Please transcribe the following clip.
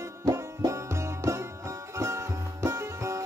(no speech)